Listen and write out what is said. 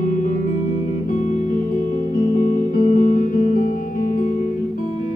(no speech)